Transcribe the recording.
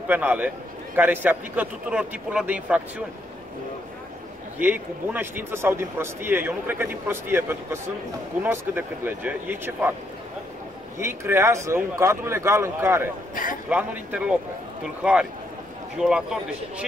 Penale care se aplică tuturor tipurilor de infracțiuni. Ei, cu bună știință sau din prostie, eu nu cred că din prostie, pentru că cunosc cât de cât lege, ei ce fac? Ei creează un cadru legal în care clanuri interlope, tâlhari, violatori, deci ce